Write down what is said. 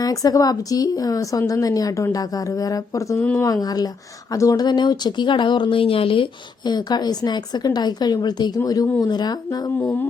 സ്നാക്സൊക്കെ ബാപ്പച്ചി സ്വന്തം തന്നെയാട്ടോ ഉണ്ടാക്കാറ്, വേറെ പുറത്തുനിന്നൊന്നും വാങ്ങാറില്ല. അതുകൊണ്ട് തന്നെ ഉച്ചയ്ക്ക് കട തുറന്നു കഴിഞ്ഞാൽ സ്നാക്സൊക്കെ ഉണ്ടാക്കി കഴിയുമ്പോഴത്തേക്കും ഒരു 3:30.